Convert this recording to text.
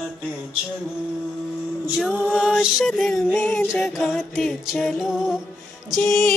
चलो, जोश दिल में जगाते चलो जी।